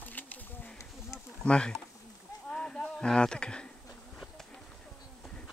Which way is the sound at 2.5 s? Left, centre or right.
Centre.